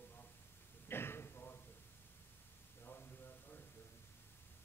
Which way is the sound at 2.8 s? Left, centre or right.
Left.